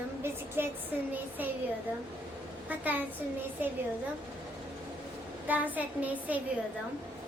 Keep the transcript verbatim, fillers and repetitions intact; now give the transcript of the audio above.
Bisiklet sürmeyi seviyorum. Paten sürmeyi seviyorum. Dans etmeyi seviyorum.